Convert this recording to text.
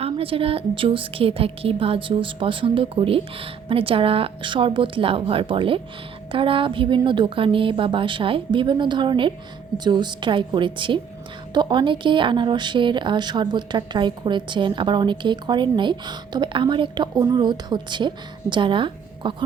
আমরা যারা জুস খেয়ে থাকি বা জুস পছন্দ করি, মানে যারা শরবত লাভার বলে, তারা বিভিন্ন দোকানে বা বাসায় বিভিন্ন ধরনের জুস ট্রাই করেছি। তো অনেকেই আনারসের শরবতটা ট্রাই করেছেন, আবার অনেকেই করেন নাই। তবে আমার একটা অনুরোধ হচ্ছে, যারা কখনো